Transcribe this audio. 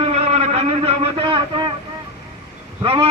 కూడా మనం ఖండించకపోతే.